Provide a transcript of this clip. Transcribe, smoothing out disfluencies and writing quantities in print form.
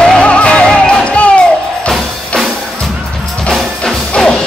Let's go!